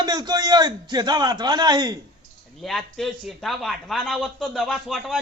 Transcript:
મિલતો એ જેઠા વાંચવાના હી. એટલે આ તે શેઠા વાઢવાના હોત તો દવા છોટવા.